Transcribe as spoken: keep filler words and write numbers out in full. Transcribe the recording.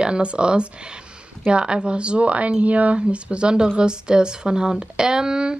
Anders aus. Ja, einfach so ein hier. Nichts Besonderes. Der ist von H und M.